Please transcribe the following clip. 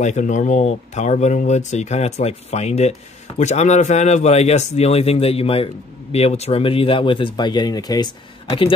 Like a normal power button would, so you kind of have to like find it, which I'm not a fan of, but I guess the only thing that you might be able to remedy that with is by getting a case. I can